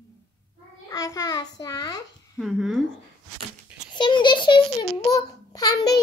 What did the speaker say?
Arkadaşlar. Hı. Şimdi siz bu pembe.